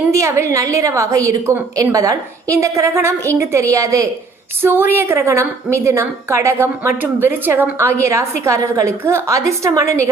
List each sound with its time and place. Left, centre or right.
0.1 s a woman's voice: right
4.6 s a woman's voice: right